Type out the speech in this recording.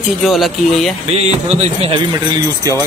चीज जो अलग की गई है। भैया ये थोड़ा सा इसमें heavy material use किया हुआ है।